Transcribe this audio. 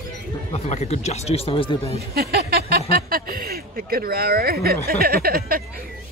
Nothing like a good just juice though, is there, babe? A good raro.